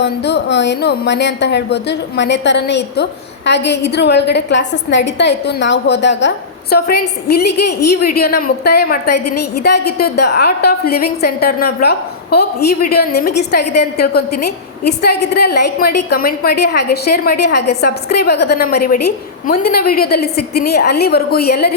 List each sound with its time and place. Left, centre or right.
0.0 s speech: left